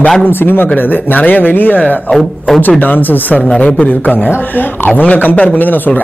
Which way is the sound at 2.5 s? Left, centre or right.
Left.